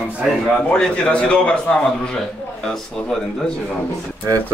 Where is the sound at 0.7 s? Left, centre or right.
Centre.